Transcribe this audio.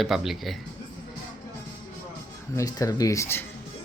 পাবলিকে। Mister Beast.